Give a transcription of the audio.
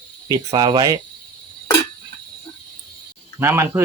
ปิดฝาไว้ น้ำมันพืช